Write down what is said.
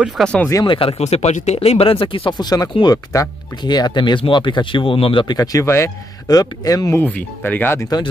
Modificaçãozinha, molecada, que você pode ter. Lembrando, isso aqui só funciona com Up, tá? Porque até mesmo o aplicativo, o nome do aplicativo é Up and Move, tá ligado? Então